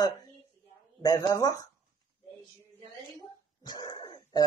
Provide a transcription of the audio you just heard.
Ben, va voir. Ben, je viens d'aller voir.